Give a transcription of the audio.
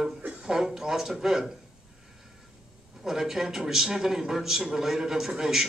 Quote, off the grid when it came to receiving emergency-related information.